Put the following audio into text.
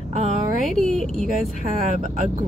Alrighty, you guys have a